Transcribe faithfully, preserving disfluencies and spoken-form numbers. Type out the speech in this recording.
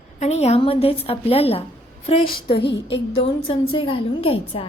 आणि यामध्येच आपल्याला फ्रेश दही एक दोन चमचे घालून घ्यायचा.